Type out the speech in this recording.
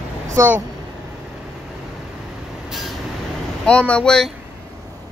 So, on my way.